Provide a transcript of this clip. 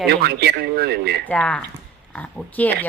อยู่ขอนแก่นอยู่นี่ จ้า โอเค เดี๋ยว